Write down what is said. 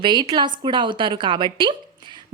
Weight loss కూడా అవుతారు కాబట్టి.